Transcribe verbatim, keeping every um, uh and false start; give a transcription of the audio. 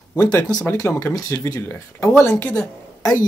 وانت هيتنصب عليك لو ما كملتش الفيديو للآخر. اولا كده، اي.